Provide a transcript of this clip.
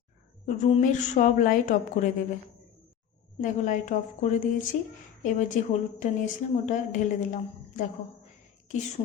রুমের সব light off করে দেবে। দেখো লাইট অফ করে দিয়েছি। এবার যে হলুদটা নিয়েছিলাম ওটা ঢেলে দিলাম। দেখো কি।